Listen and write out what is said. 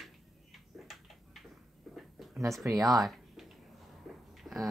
That's pretty odd.